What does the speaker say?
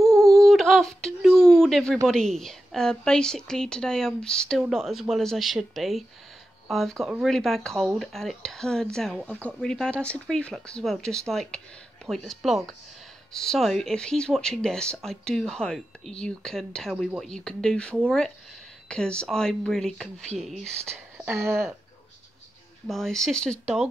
Good afternoon, everybody. Basically, today I'm still not as well as I should be. I've got a really bad cold, and it turns out I've got really bad acid reflux as well, just like Pointless Blog. So, if he's watching this, I do hope you can tell me what you can do for it, because I'm really confused. My sister's dog